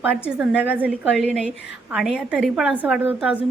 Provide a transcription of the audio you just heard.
दुपारची संध्याकाळ झाली कळली नाही आणि तरी पण असं वाटत होतं अजून.